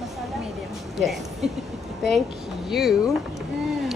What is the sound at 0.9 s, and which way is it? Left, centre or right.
Speech, centre.